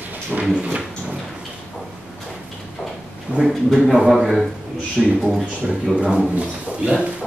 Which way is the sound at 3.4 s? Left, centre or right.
Centre.